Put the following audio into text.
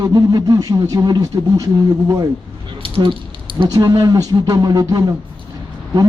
Ну, не бувші націоналісти, бувші не бувають. От, національно свідома людина.